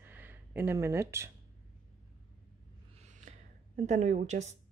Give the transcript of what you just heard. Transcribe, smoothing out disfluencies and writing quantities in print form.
in a minute. And then we will just